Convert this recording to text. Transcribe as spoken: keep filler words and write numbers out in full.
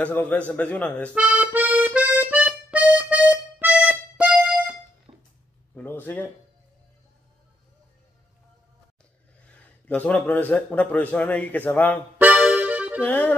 Hace dos veces en vez de una vez. Y luego sigue. Luego hace una progresión, una progresión ahí que se va.